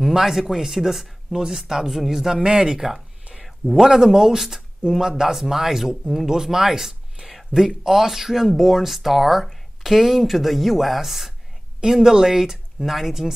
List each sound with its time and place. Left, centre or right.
0.0 s speech: centre
2.4 s speech: right
3.4 s a sound: centre
3.9 s speech: centre